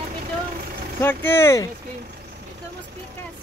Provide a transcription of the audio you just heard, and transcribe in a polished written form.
Saki. Ito mas pikas.